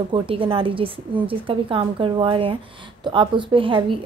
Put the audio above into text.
गोटी कनारी जिसका भी काम करवा रहे हैं तो आप उस पर हैवी।